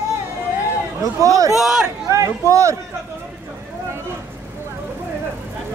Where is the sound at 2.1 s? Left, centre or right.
Right.